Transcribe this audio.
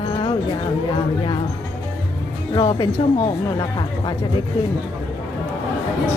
วยาวยาวยาว รอเป็นชั่วโมงนู่นละค่ะกว่าจะได้ขึ้น